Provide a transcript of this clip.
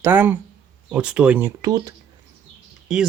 Там, отстойник тут. І